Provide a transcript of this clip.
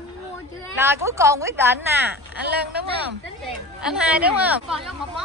Rồi cuối cùng quyết định nè, anh Lân đúng không? Anh hai đúng không?